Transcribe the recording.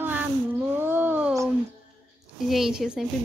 Amor! Gente, eu sempre